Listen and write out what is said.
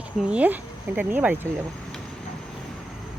নিয়ে এটা নিয়ে বাড়ি চলে যাবো।